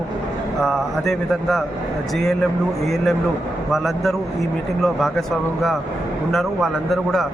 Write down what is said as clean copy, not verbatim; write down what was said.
అదేవిధంగా జేఎల్ఎంలు, ఏఎల్ఎంలు వాళ్ళందరూ ఈ మీటింగ్లో భాగస్వామ్యంగా ఉన్నారు. వాళ్ళందరూ కూడా.